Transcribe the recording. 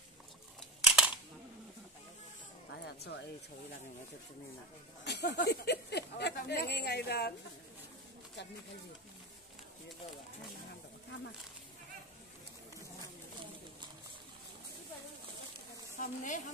Taiah chaw ei chho ila nge nge chu chu ni na. Nge ngai dan.